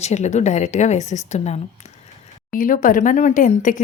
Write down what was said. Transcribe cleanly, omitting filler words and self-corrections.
చేయలేదు, డైరెక్ట్గా వేసేస్తున్నాను. మీలో పరమాన్నం అంటే ఎంత